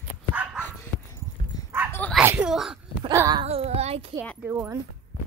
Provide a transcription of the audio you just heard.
I can't do one.